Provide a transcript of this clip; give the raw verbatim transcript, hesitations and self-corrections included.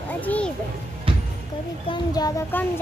अजीब है, कभी कम ज़्यादा कम।